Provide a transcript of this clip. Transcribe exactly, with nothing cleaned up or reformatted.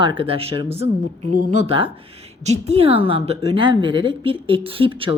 Arkadaşlarımızın mutluluğuna da ciddi anlamda önem vererek bir ekip çalışması.